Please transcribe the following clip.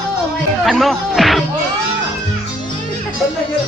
Kan mo?